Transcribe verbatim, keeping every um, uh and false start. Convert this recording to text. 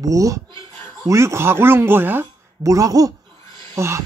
뭐? 우리 과거로 온 거야? 뭐라고? 아.